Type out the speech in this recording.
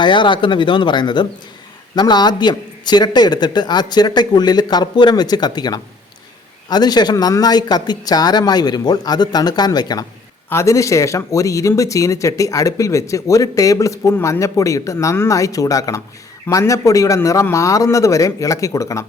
തയ്യാറാക്കുന്ന വിധമെന്ന് പറയുന്നത്, നമ്മൾ ആദ്യം ചിരട്ട എടുത്തിട്ട് ആ ചിരട്ടയ്ക്കുള്ളിൽ കർപ്പൂരം വെച്ച് കത്തിക്കണം. അതിനുശേഷം നന്നായി കത്തി ചാരമായി വരുമ്പോൾ അത് തണുക്കാൻ വയ്ക്കണം. അതിനുശേഷം ഒരു ഇരുമ്പ് ചീനിച്ചട്ടി അടുപ്പിൽ വെച്ച് 1 ടേബിൾ സ്പൂൺ മഞ്ഞപ്പൊടിയിട്ട് നന്നായി ചൂടാക്കണം. മഞ്ഞപ്പൊടിയുടെ നിറം മാറുന്നത് വരെയും ഇളക്കി കൊടുക്കണം.